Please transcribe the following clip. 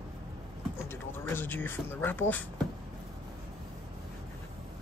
And get all the residue from the wrap off.